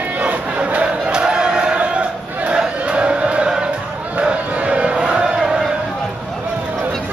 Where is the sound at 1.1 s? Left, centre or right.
Centre.